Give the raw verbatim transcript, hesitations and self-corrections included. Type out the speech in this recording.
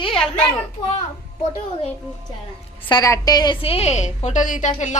వెళ్తాను. ఫోటో. సరే, అట్టేసి ఫోటో తీయటానికి.